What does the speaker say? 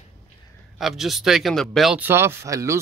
I've just taken the belts off. I